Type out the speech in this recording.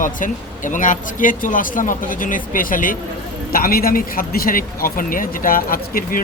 আছেন। এবং আজকে চলে আসলাম আপনাদের জন্য স্পেশালি দামি দামি খাদ্য শাড়ি অফার নিয়ে, যেটা আজকের ভিডিও।